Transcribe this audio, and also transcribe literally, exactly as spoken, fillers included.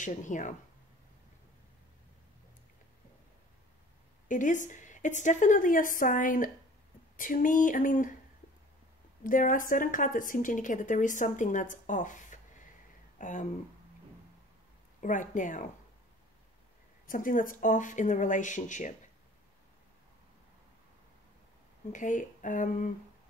Here. It is, it's definitely a sign to me. I mean, there are certain cards that seem to indicate that there is something that's off um, right now. Something that's off in the relationship. Okay, um,